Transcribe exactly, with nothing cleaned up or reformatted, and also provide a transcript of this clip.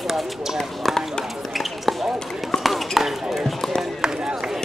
Will have nine. There's, there's ten in that.